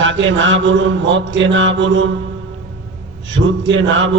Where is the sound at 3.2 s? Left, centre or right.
Right.